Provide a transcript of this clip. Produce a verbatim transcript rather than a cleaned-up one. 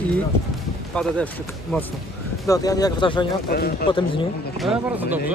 I pada deszczyk mocno. Dorian, jak wrażenia po tym, po tym dniu? No, bardzo dobrze.